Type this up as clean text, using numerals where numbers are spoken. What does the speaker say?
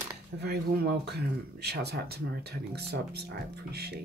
A very warm welcome. Shouts out to my returning subs. I appreciate